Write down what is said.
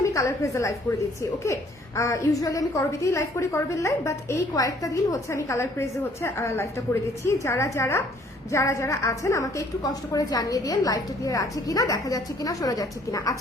আমি colour ক্রেজে live করে দিচ্ছি। ওকে, ইউজুয়ালি আমি করবিতেই লাইভ করি, করবির লাইভ, বাট এই কয়েকটা দিন হচ্ছে আমি কালার ক্রেজে হচ্ছে লাইভটা করে দিচ্ছি। যারা যারা আছেন আমাকে একটু কষ্ট করে জানিয়ে দিন লাইভটা ক্লিয়ার আছে কিনা, দেখা যাচ্ছে কিনা, শোনা যাচ্ছে কিনা।